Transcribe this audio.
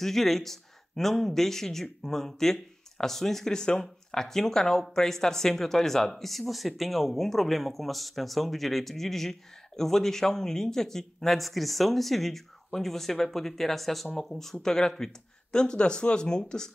Direitos, não deixe de manter a sua inscrição aqui no canal para estar sempre atualizado. E se você tem algum problema com uma suspensão do direito de dirigir, eu vou deixar um link aqui na descrição desse vídeo, onde você vai poder ter acesso a uma consulta gratuita, tanto das suas multas